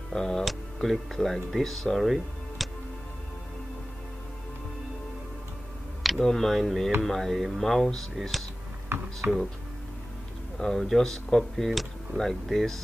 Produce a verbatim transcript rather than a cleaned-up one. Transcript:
uh, click like this. Sorry, don't mind me, my mouse is so I'll just copy like this.